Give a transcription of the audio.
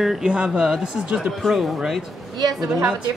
You have this is just the Pro, right? Yes, we have